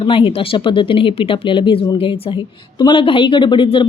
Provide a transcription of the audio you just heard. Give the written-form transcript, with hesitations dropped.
नाहीत अशा पद्धतीने हे पीठ आपल्याला भिजवून घ्यायचं आहे. तुम्हाला घाई गडबडीत जर